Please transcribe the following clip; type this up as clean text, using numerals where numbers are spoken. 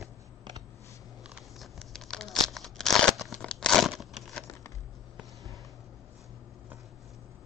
Or no, it's not.